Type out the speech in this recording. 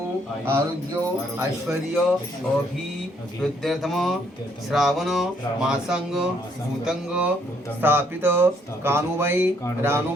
आरोग्य ऐश्वर्य अभिवृद्ध्यर्थम श्रावण मासांग भूतंग स्थापित कानुबाई रानू.